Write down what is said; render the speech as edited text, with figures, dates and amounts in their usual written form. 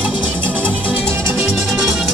(no speech)